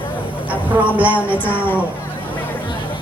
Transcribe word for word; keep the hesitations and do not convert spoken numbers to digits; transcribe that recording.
พร้อมแล้วนะเจ้า